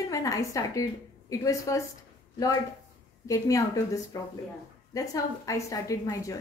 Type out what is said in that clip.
When I started, it was first, Lord, get me out of this problem. Yeah. That's how I started my journey.